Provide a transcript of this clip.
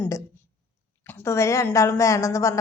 ഉണ്ട്. അപ്പോൾ ഇവർ രണ്ടാളും വേണമെന്ന് പറഞ്ഞ.